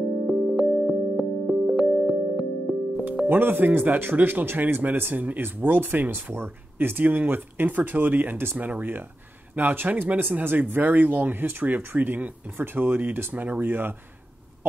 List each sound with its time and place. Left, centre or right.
0.3 s music: centre
3.3 s speech: right